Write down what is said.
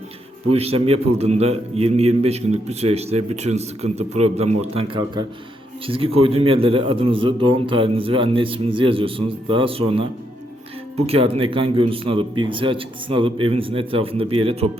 Bu işlem yapıldığında 20-25 günlük bir süreçte bütün sıkıntı, problem ortadan kalkar. Çizgi koyduğum yerlere adınızı, doğum tarihinizi ve anne isminizi yazıyorsunuz. Daha sonra bu kağıdın ekran görüntüsünü alıp bilgisayar çıktısını alıp evinizin etrafında bir yere topluyorsunuz.